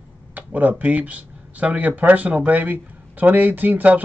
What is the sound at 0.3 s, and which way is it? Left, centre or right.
Speech, right.